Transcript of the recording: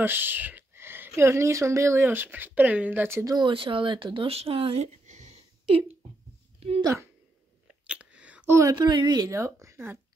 Još nismo bili još spremni da će doći, ali eto, došao je. I da. Ovo je prvi video.